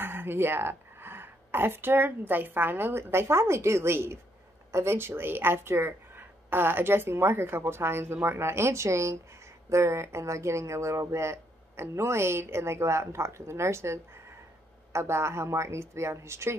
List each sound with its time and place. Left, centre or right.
0.0 s speech: right